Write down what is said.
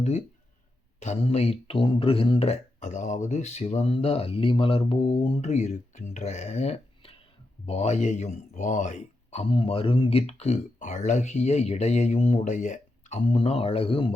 தன்மை தோன்றுகின்ற, அதாவது சிவந்த அல்லிமலர் போன்று இருக்கின்ற வாயையும் வாய் அம்மருங்கிற்கு அழகிய இடையையும் உடைய, அம்னா அழகு.